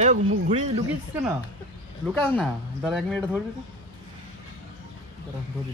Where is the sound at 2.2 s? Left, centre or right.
Centre.